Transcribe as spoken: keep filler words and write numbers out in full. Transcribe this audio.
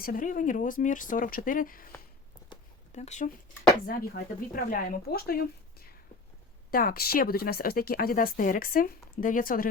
Гривень, розмір сорок чотири. Так що забігайте, відправляємо поштою. Так, ще будуть у нас ось такі Adidas Terrex, дев'ятсот гривень.